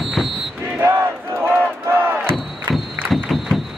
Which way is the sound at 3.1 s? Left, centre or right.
Centre.